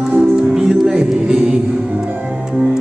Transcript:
Be a lady.